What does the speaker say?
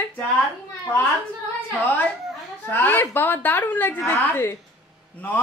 4 5 6 7। এ বাবা, দারুণ লাগছে দেখতে। 9।